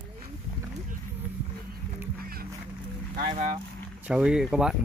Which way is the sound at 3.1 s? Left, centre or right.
Right.